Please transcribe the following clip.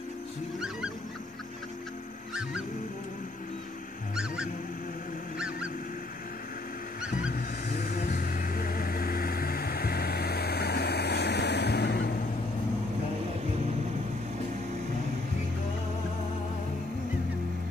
집으로, 집으로 가야겠네. 해가 지면 집으로 가야겠네. 나를 기다리는.